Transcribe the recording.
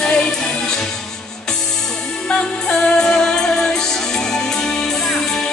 天上，苍茫何时？